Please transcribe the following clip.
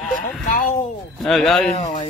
Hút đâu. Ừ.